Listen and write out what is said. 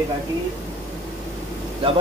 Kaki.